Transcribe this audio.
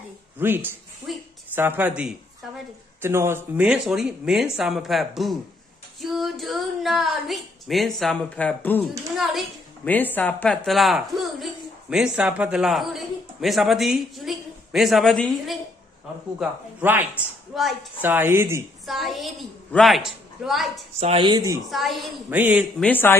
Read. Read. စာဖတ်သည်။ စာဖတ်သည်။ ကျွန်တော်မင်း sorry မင်းစာမဖတ်ဘူး။ You do not read. မင်းစာမဖတ်ဘူး။ You do not read. မင်းစာဖတ်သလား။ Do read. မင်းစာဖတ်သလား။ Do read. မင်းစာဖတ်သည်။ You read. မင်းစာဖတ်သည်။ You read. နောက်တစ်ခုက write. Write. စာရေးသည်။ စာရေးသည်။ Write. Write. စာရေးသည်။ စာရေးသည်။ မင်းစာ